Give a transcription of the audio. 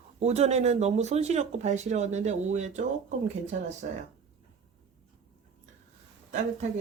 오전에는 너무 손 시렵고 발 시려웠는데 오후에 조금 괜찮았어요. 따뜻하게.